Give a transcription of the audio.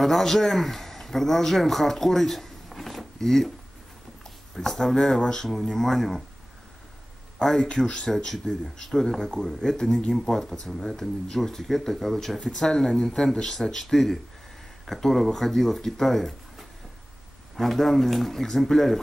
Продолжаем хардкорить и представляю вашему вниманию iQ64. Что это такое? Это не геймпад, пацаны, это не джойстик, это, короче, официальная Nintendo 64, которая выходила в Китае. На данном экземпляре.